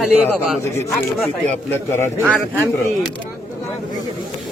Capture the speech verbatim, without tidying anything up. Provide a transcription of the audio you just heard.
हातामध्ये घेतली होती, ते आपल्या कराडचे सुपुत्र.